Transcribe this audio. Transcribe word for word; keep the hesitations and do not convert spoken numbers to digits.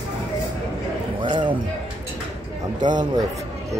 Well, I'm done with